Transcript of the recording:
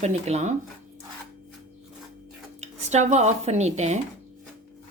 பண்ணிக்கலாம். ஸ்டவ்வை ஆஃப் பண்ணிட்டேன்.